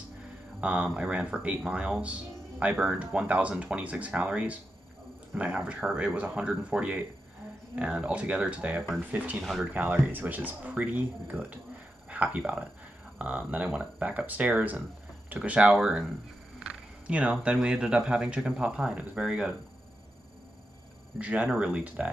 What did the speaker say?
I ran for 8 miles. I burned 1,026 calories. My average heart rate was 148. And altogether today I burned 1,500 calories, which is pretty good. I'm happy about it. Then I went back upstairs and took a shower, and then we ended up having chicken pot pie, and it was very good. Generally today,